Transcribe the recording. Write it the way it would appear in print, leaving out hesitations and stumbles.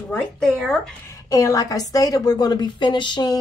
Right there. And like I stated, we're going to be finishing.